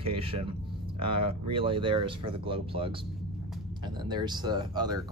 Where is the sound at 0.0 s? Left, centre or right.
Centre.